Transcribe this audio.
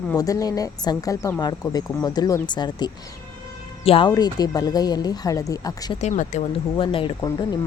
ಮೊದಲನೇ ಸಂಕಲ್ಪ ಮಾಡ್ಕೋಬೇಕು. ಮೊದಲು ಒಂದು ಸರ್ತಿ ಯಾವ ರೀತಿ ಬಲಗೈಯಲ್ಲಿ ಹಳದಿ ಅಕ್ಷತೆ ಮತ್ತು ಒಂದು ಹೂವನ್ನು ಹಿಡ್ಕೊಂಡು ನಿಮ್ಮ.